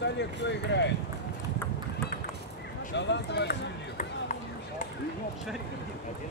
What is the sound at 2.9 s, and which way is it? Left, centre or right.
Speech, left.